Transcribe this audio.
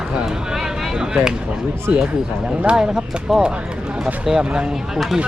ข้างเป็นแต้มของเสือภูเขา ยังได้นะครับแต่ก็นะครับแต้มยังคู่ที่